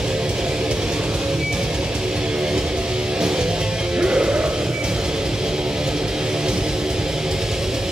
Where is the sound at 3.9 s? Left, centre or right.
Centre.